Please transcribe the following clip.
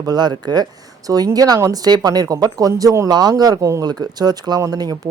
இருக்குது. ஸோ இங்கேயும் நாங்கள் வந்து ஸ்டே பண்ணியிருக்கோம். பட் கொஞ்சம் லாங்காக இருக்கும் உங்களுக்கு. சர்ச்சுக்கெலாம் வந்து நீங்கள்.